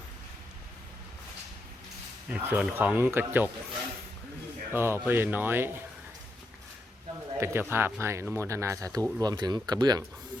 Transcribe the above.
ในส่วนของกระจก ก็พ่อใหญ่น้อย เป็นเจ้าภาพให้อนุโมทนาสาธุรวมถึงกระเบื้อง